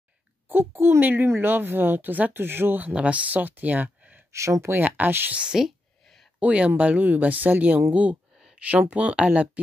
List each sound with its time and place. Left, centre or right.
0.5 s a woman's voice: right
2.4 s a woman's voice: right
2.9 s speech: right
4.3 s speech: right
4.7 s speech: right
5.3 s speech: right